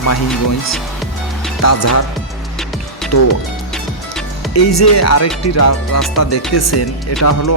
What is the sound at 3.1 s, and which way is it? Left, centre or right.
Speech, left.